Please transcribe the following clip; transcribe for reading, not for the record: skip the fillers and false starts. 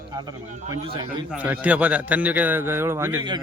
18 25 सांगितले. ठेपा द्या. त्यांनी काय एवढं मागितलं.